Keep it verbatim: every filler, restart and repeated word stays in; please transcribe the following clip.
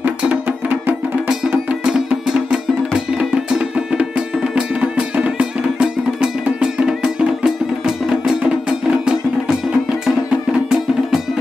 (no speech)